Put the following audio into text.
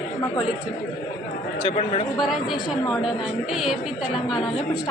మా కొలీగ్ చెప్పి. చెప్పండి madam. Uberization model అంటే ఏపీ, తెలంగాణలో ఇప్పుడు.